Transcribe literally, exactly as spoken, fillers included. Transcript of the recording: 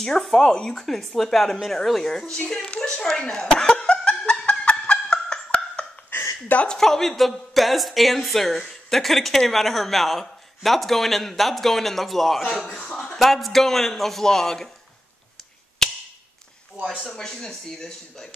Your fault. You couldn't slip out a minute earlier. She couldn't push hard enough. That's probably the best answer that could have came out of her mouth. That's going in, that's going in the vlog. Oh, God. That's going in the vlog. Watch somewhere she's gonna see this, she's like.